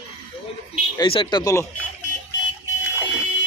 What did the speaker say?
এই সাইডটা তোলো।